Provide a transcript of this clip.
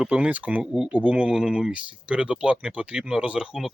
Кропивницькому у обумовленому місці. Передоплат не потрібно, розрахунок.